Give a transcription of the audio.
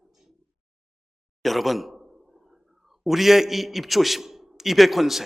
여러분, 우리의 이 입조심, 입의 권세,